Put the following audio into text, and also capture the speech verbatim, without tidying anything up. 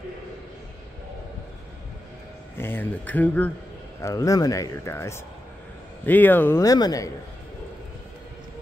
And the Cougar Eliminator, guys. The Eliminator.